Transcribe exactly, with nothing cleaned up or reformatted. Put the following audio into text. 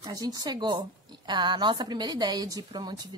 A gente chegou, a nossa primeira ideia de ir para Montevidéu.